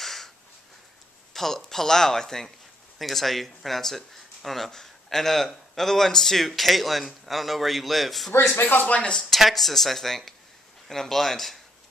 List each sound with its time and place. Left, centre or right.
0.0 s a sound: centre
1.3 s speech: centre
8.5 s speech: left
8.8 s speech: left
9.3 s speech: centre